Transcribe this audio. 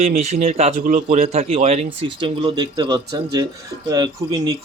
এই মেশিনের কাজগুলো করে থাকি। ওয়্যারিং সিস্টেমগুলো দেখতে পাচ্ছেন যে খুবই নিখুঁত।